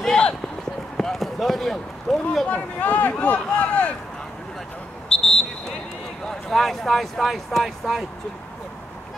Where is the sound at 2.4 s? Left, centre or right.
Left.